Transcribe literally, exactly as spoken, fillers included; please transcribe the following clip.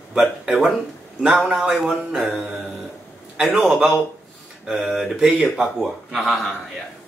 But I want now now I want uh, I know about uh, the player Papua. Ah, yeah.